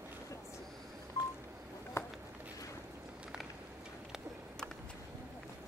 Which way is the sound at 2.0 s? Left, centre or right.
Left.